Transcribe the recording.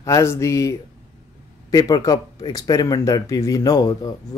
As the Papercup experiment that we know,